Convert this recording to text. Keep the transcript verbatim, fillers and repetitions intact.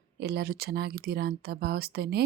ಎಲ್ಲರೂ ಚೆನ್ನಾಗಿದ್ದೀರಾ ಅಂತ ಭಾವಿಸ್ತೇನೆ.